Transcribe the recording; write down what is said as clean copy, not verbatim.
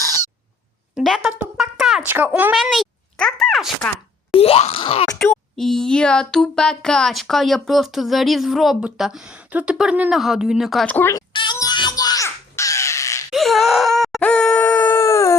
Де та тупа качка? У мене какашка. Що? Я тупа качка, я просто заріз в робота. То тепер не нагадую на качку.